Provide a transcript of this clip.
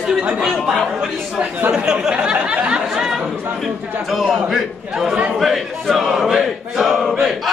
Doing the wheelbarrow, what are you Toby! Toby! Toby! Toby!